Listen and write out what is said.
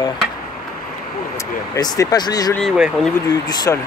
Et c'était pas joli joli, ouais, au niveau du sol.